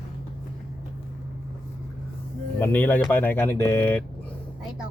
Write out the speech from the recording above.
วันนี้เราจะไปไหนกันเด็ก ไปตก